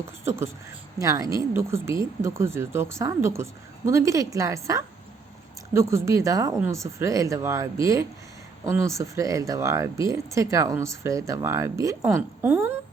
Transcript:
9 9. Yani 9999. Buna 1 eklersem 9 1 daha, 10'un sıfırı elde var 1. 10'un sıfırı elde var 1. Tekrar 10'un sıfırı elde var 1. 10. 10.